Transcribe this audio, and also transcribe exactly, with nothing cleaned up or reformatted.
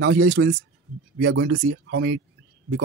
Now here students, we are going to see how many, because.